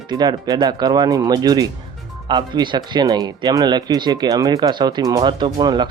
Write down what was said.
તિરાડ પેદા કરવાની મંજૂરી આપી શકશે નહીં. તેમણે લખ્યું છે કે અમેરિકા સૌથી મહત્વપૂર્ણ.